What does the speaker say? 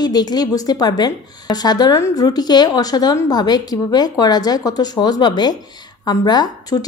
দেখলেই বুঝতে পারবেন সাধারণ রুটিকে অসাধারণভাবে কিভাবে করা যায়, কত সহজভাবে আমরা ছুটি।